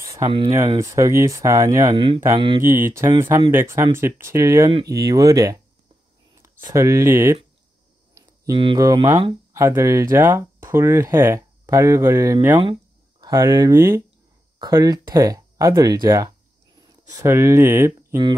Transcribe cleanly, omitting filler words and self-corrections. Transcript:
3년 서기 4년 당기 2337년 2월에 설립. 임금왕 아들자 풀해 발걸명 할위 클태 아들자 설립.